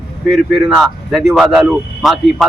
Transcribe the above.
పేరు పేరున ధన్యవాదాలు. మాకు ఈ